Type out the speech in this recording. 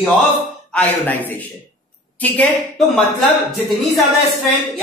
Of ionization. ठीक है, तो मतलब जितनी ज्यादा स्ट्रेंथ।